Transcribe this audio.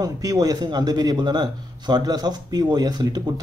POS அந்த variable தானே. So address of POS சொல்லிட்டு கொடுத்தா.